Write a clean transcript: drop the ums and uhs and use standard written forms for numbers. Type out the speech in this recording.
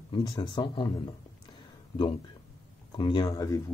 1500 en un an. Donc, combien avez-vous